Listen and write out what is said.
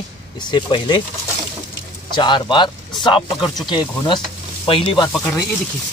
इससे पहले 4 बार सांप पकड़ चुके हैं घोनस, पहली बार पकड़ रहे हैं। ये देखिए।